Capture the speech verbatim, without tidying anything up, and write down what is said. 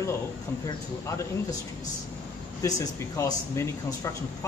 Low compared to other industries. This is because many construction